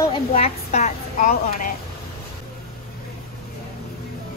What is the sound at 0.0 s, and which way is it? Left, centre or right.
A woman's voice, centre.